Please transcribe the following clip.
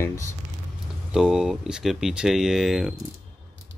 तो इसके पीछे ये।